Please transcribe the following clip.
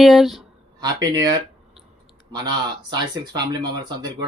Year. Happy new year. మన Sai silks family members అందరికి కూడా.